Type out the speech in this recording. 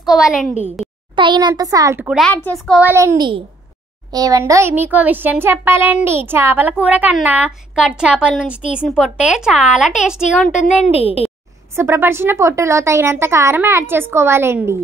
చేసుకోవాలండి. తగినంత సాల్ట్ కూడా యాడ్ చేసుకోవాలండి. ఏవండో మీకు విషయం చెప్పాలండి, చేపల కూర కన్నా కట్ చేపల నుంచి తీసిన పొట్టే చాలా టేస్టీగా ఉంటుందండి. శుభ్రపరిచిన పొట్టులో తగినంత కారం యాడ్ చేసుకోవాలండి.